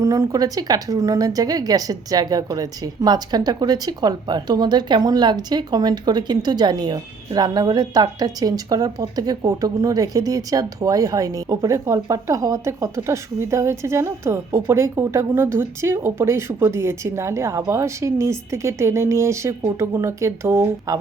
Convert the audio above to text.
উনুন করেছি, কাঠের উনুনের জায়গায় গ্যাসের জায়গা করেছি, মাঝখানটা করেছি কলপার। তোমাদের কেমন লাগছে কমেন্ট করে কিন্তু জানিও। রান্নাঘরের তাকটা চেঞ্জ করার পর থেকে কৌটোগুলো রেখে দিয়েছি, আর ধোয়াই হয়নি। ওপরে কলপাটটা হওয়াতে কতটা সুবিধা হয়েছে জানো তো। ওপরেই কৌটাগুলো ধুচ্ছি, ওপরেই শুকো দিয়েছি, নাহলে আবার সেই নিচ থেকে টেনে নিয়ে এসে কৌটোগুলোকে ধো, আবার।